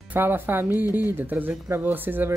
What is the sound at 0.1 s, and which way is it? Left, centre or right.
Speech, right.